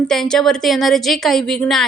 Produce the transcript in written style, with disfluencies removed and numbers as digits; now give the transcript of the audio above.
त्यांच्यावरती येणारे जे काही विघ्न.